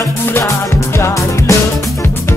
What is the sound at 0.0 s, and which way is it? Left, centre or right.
Music, left.